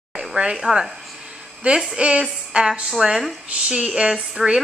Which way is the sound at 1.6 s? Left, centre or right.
Right.